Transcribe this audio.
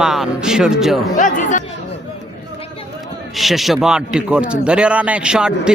সূর্য শেষ ওভারটি করছেন দলীয় রান 138।